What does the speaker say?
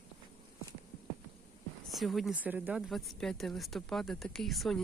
Сьогодні середа, 25 листопада, такий сонячний.